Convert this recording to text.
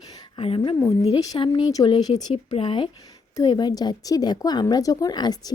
আর আমরা মন্দিরের সামনেই চলে এসেছি প্রায়। তো এবার যাচ্ছি। দেখো আমরা যখন আসছি।